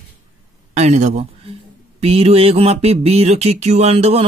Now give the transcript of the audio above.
ଆଣିଦେବ। ପିରୁ ଏକୁ ମାପି ବି ରଖି କ୍ୟୁ ଆଣିଦେବ।